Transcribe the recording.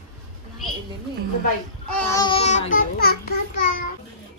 ला, यसले नि पानी पो माग्यो।